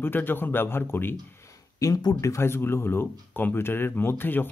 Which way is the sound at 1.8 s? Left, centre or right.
Left.